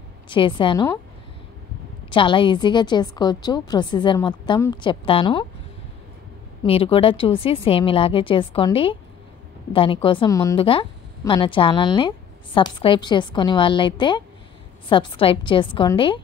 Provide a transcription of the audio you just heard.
చేశాను. చాలా ఈజీగా చేసుకోవచ్చు. ప్రొసీజర్ మొత్తం చెప్తాను, మీరు కూడా చూసి సేమ్ ఇలాగే చేసుకోండి. దానికోసం ముందుగా మన ఛానల్ని సబ్స్క్రైబ్ చేసుకుని వాళ్ళైతే సబ్స్క్రైబ్ చేసుకోండి.